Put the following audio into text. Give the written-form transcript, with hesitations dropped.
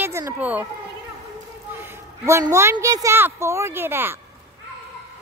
Kids in the pool. When one gets out, four get out.